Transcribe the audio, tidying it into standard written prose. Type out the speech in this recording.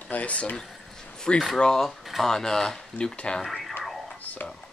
Play some free-for-all on Nuketown. So.